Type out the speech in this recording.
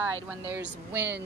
When there's wind.